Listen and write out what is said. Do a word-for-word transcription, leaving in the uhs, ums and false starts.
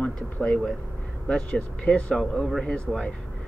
To play with. Let's just piss all over his life.